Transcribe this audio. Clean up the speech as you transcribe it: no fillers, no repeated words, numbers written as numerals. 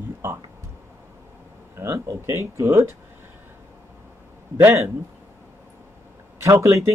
Okay, good. Then calculating